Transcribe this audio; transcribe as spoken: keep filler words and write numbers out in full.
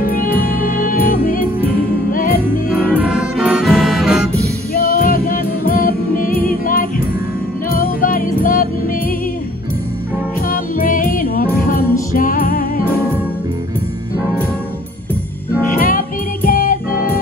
If you let me, you're gonna love me like nobody's loved me. Come rain or come shine. Happy together.